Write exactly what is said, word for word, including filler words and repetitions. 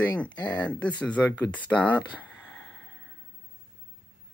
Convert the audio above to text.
And this is a good start.